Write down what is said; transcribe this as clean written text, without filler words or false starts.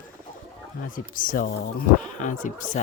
52 53.